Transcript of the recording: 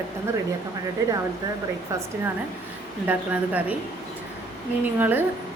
പെട്ടെന്ന് റെഡിയാക്കാൻ വേണ്ടിയിട്ട് രാവിലത്തെ ബ്രേക്ക്ഫാസ്റ്റിനാണ് ഉണ്ടാക്കുന്നത് കറി. ഇനി നിങ്ങൾ